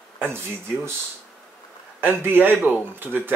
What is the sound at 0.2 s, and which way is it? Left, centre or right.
Speech, right.